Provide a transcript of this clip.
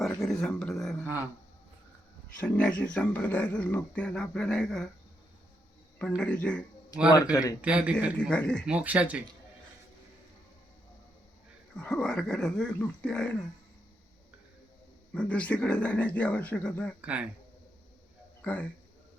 वारकरी संप्रदाय. संन्यासी संप्रदायातच मुक्ती आहे आपल्या, नाही का पंढरीचे? वारकरी ते अधिकारी. अधिकारी. मोक्षाचे. वारकऱ्याचं मुक्ती आहे ना, मग दुसरीकडे जाण्याची आवश्यकता काय? काय?